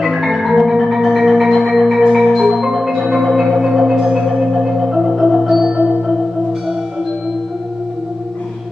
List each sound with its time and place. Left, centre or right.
0.0 s marimba: centre
3.5 s marimba: centre
5.8 s music: right